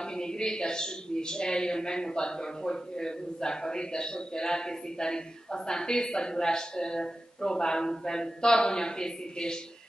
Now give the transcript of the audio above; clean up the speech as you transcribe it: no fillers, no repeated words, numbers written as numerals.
Aki még rétest sütni is eljön, megmutatja, hogy hogy húzzák a rétest, hogy kell elkészíteni, aztán tésztagyúrást próbálunk velük, tarmonyakészítést.